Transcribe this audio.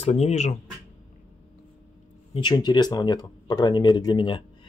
Не вижу. Ничего интересного нету, по крайней мере для меня.